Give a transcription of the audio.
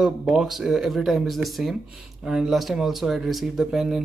Box every time is the same, and last time also I had received the pen in